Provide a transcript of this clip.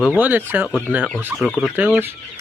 Виводиться, одне ось прокрутилось.